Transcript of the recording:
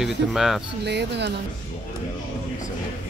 With a mask. లేదు కదా.